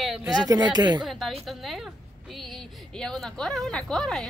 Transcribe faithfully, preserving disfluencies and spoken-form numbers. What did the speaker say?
Ese tiene que... Cinco centavitos negros. Y, y, y hago una cora, una cora.